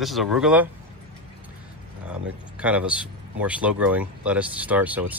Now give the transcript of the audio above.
This is arugula. They're kind of a more slow-growing lettuce to start, so it's